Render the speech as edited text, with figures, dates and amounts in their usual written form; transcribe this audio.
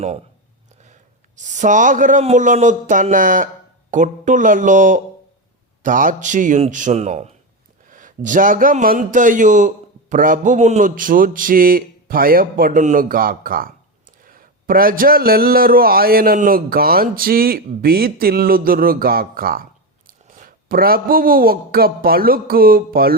సాగరములను తన కొట్టులలో దాచియుంచును. జగమంతయు ప్రభువును చూచి భయపడునుగాక. ప్రజలెల్లరూ ఆయనను గాంచి భీతిల్లుదురుగాక. ప్రభువు ఒక్క పలుకు.